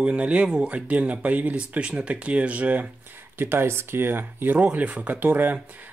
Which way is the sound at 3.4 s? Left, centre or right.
Right.